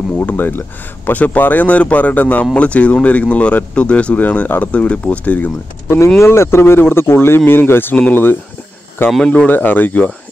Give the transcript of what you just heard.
മൂഡുണ്ടായില്ല. പക്ഷെ പറയുന്നവർ പറയട്ടെ, നമ്മൾ ചെയ്തുകൊണ്ടിരിക്കുന്നുള്ള ഒരൊറ്റ ഉദ്ദേശത്തോടെയാണ് അടുത്ത വീഡിയോ പോസ്റ്റ് ചെയ്തിരിക്കുന്നത്. അപ്പോൾ നിങ്ങളിൽ എത്ര പേര് ഇവിടുത്തെ കൊള്ളിയും മീനും കഴിച്ചിട്ടുണ്ടെന്നുള്ളത് കമൻറ്റിലൂടെ അറിയിക്കുക.